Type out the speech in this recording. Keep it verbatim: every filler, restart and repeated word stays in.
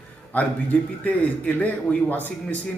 আর বিজেপিতে এলে ওই ওয়াশিং মেশিন।